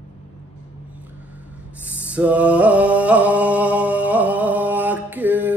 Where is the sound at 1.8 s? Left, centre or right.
Centre.